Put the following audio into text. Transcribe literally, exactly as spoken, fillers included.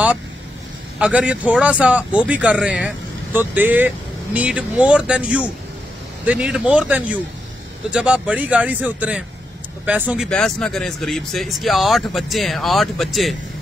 आप अगर ये थोड़ा सा वो भी कर रहे हैं तो they need more than you, they need more than you। तो जब आप बड़ी गाड़ी से उतरें तो पैसों की बहस ना करें इस गरीब से। इसके आठ बच्चे हैं, आठ बच्चे।